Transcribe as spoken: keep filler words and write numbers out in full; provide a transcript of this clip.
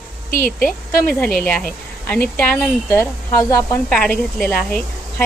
ती इथे कमी झालेली आहे. आणि त्यानंतर हा जो आपण पॅड घेतलेला आहे हा.